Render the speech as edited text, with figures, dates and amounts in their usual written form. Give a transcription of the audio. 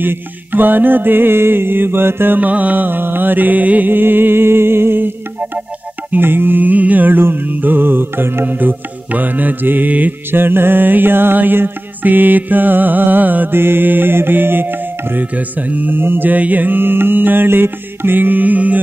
വനദേവതമാരേ. നിങ്ങളുണ്ടോ കണ്ടു വനജേക്ഷണയായ സീതാദേവിയെ മൃഗസഞ്ചയങ്ങളെ നിങ്ങൾ.